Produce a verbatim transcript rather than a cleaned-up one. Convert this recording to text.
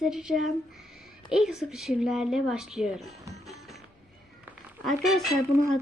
Göstereceğim. İlk squishimlerle başlıyorum. Arkadaşlar, bunu.